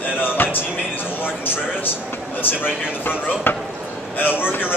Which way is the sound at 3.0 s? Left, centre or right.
Left.